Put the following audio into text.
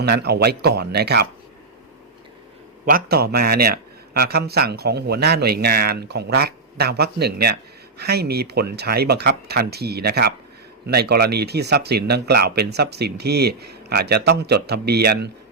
นั้นเอาไว้ก่อนนะครับ วรรคต่อมาเนี่ยคำสั่งของหัวหน้าหน่วยงานของรัฐตามวรรคหนึ่งเนี่ยให้มีผลใช้บังคับทันทีนะครับ ในกรณีที่ทรัพย์สินดังกล่าวเป็นทรัพย์สินที่อาจจะต้องจดทะเบียน